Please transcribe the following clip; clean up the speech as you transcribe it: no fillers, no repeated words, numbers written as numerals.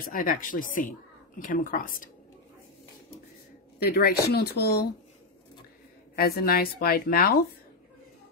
I've actually seen and come across. The directional tool has a nice wide mouth.